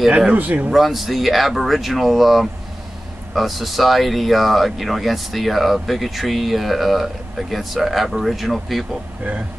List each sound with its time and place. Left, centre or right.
0.3 s speech: right
0.7 s speech: centre